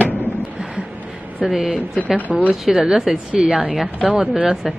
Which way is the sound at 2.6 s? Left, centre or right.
Centre.